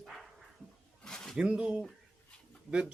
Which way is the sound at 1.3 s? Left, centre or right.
Centre.